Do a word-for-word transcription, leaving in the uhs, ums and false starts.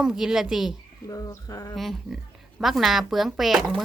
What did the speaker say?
มกินละติ บ่ครับ เอ้ยบักหนาเปลืองแป้งมึง.